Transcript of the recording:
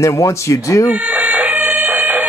And then once you do,